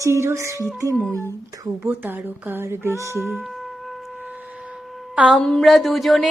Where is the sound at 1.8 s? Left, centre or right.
Right.